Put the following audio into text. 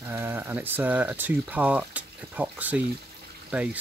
And it's a two-part epoxy based.